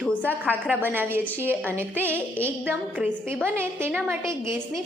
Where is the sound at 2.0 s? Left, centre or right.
Left.